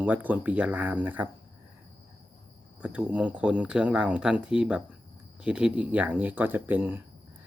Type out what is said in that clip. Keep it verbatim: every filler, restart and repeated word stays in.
วัดควนปิยารามนะครับ วัตถุมงคลเครื่องรางของท่านที่แบบ ฮิตๆอีกอย่างนี้ก็จะเป็น